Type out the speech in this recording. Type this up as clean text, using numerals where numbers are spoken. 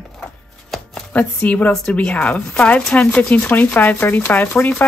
Let's see, what else did we have? 5, 10, 15, 25, 35, 45,